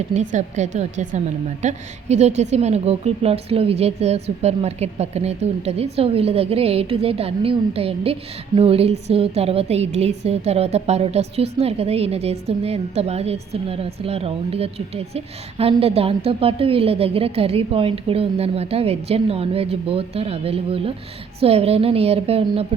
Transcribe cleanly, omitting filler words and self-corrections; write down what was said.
చట్నీ షాప్కి అయితే వచ్చేసామన్నమాట. ఇది వచ్చేసి మన గోకుల్ ప్లాట్స్లో విజయ్ సూపర్ మార్కెట్ పక్కనైతే ఉంటుంది. సో వీళ్ళ దగ్గర A to Z అన్నీ ఉంటాయండి. నూడిల్స్, తర్వాత ఇడ్లీస్, తర్వాత పరోటాస్. చూస్తున్నారు కదా ఈయన చేస్తుంది ఎంత బాగా చేస్తున్నారు అసలు రౌండ్గా చుట్టేసి. అండ్ దాంతోపాటు వీళ్ళ దగ్గర కర్రీ పాయింట్ కూడా ఉందన్నమాట. Veg and non veg both are available. So ఎవరైనా నియర్ బై ఉన్నప్పుడు.